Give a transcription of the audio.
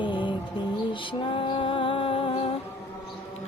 Krishna.